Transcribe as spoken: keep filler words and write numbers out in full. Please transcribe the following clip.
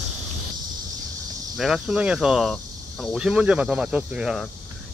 내가 수능에서 한 오십 문제만 더 맞췄으면.